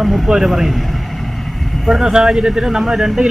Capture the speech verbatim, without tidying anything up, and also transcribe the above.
മുപ്പത് രൂപ പറയുന്നത്. ഇപ്പോഴത്തെ സാഹചര്യത്തിൽ നമ്മൾ രണ്ട്.